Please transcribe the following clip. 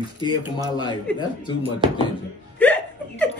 Scared for my life. That's too much attention.